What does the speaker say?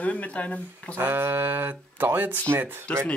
Erhöhen mit deinem Plus 1? Da jetzt nicht. Das nicht.